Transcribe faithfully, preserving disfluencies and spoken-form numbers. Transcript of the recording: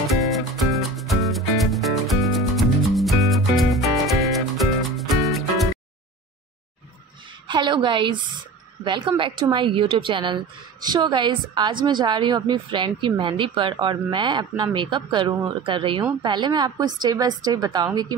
Hello guys, welcome back to my YouTube channel. So guys, आज मैं जा रही हूँ अपनी फ्रेंड की मेहंदी पर और मैं अपना मेकअप करूँ कर रही हूँ। पहले मैं आपको step by step बताऊँगी कि।